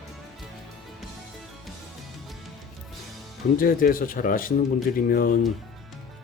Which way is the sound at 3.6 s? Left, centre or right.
Left.